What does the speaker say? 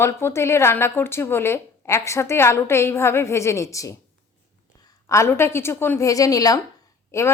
অল্প তেলে রান্না করছি বলে একসাথে আলুটা এইভাবে ভেজে নিচ্ছি। আলুটা কিছুক্ষণ ভেজে নিলাম। এবার।